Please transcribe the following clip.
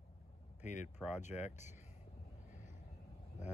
Painted project.